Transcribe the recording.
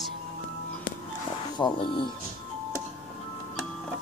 Hopefully.